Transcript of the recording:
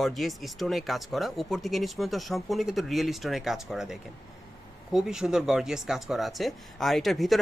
Gorgeous স্টোনের কাজ করা, উপর থেকে নিচ পর্যন্ত সম্পূর্ণ কিন্তু রিয়েল স্টোনের কাজ করা। দেখেন খুবই সুন্দর গর্জিয়াস কাজ করা আছে। আর এটার ভিতরে